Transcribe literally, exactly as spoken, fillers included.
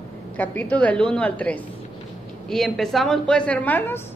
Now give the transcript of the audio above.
Capítulo del uno al tres. Y empezamos pues, hermanos.